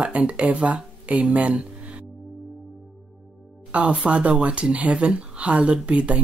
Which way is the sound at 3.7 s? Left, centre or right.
Right.